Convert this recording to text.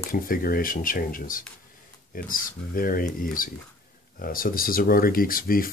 Configuration changes. It's very easy. So this is a Rotorgeeks V4.